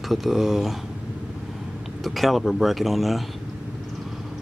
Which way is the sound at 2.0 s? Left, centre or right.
Centre.